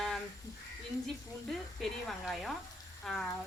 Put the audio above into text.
இஞ்சி பூண்டு பெரிய வெங்காயம்.